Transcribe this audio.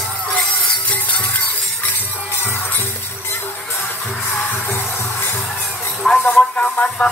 はい、上り頑張ります。